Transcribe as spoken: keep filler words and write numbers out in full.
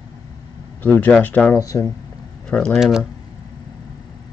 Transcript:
Blue Josh Donaldson for Atlanta.